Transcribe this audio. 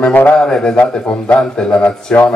Commemorare le date fondanti della nazione.